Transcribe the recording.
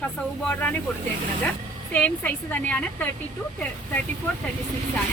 കസവ് ബോർഡറാണ് കൊടുത്തേക്കുന്നത്. Same size തന്നെയാണ്, 32, 34, 36 ആണ്.